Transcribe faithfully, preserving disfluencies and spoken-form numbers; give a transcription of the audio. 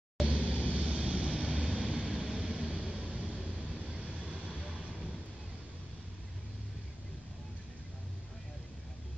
(no speech)